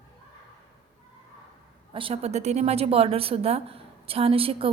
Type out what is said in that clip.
अशा पद्धतीने माझी बॉर्डरसुद्धा छान अशी.